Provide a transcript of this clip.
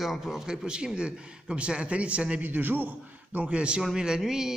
Entre les poskim, comme c'est un talit, c'est un habit de jour, donc si on le met la nuit,